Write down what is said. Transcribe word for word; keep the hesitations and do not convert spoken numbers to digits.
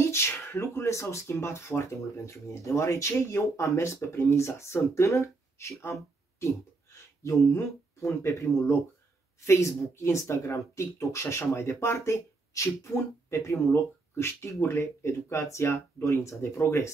Aici lucrurile s-au schimbat foarte mult pentru mine, deoarece eu am mers pe premiza sunt tânăr și am timp. Eu nu pun pe primul loc Facebook, Instagram, TikTok și așa mai departe, ci pun pe primul loc câștigurile, educația, dorința de progres.